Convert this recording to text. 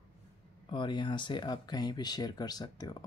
और यहाँ से आप कहीं भी शेयर कर सकते हो।